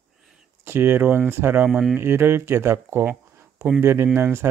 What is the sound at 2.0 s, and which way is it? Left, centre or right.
Speech, right.